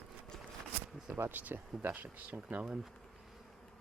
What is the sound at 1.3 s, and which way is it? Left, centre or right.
Speech, right.